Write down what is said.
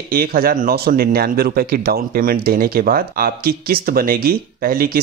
1999 रुपए की down payment देने के बाद आपकी किस्त बनेगी, पहली किस्त।